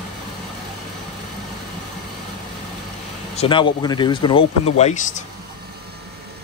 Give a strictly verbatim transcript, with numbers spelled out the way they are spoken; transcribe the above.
So now what we're gonna do is gonna open the waste.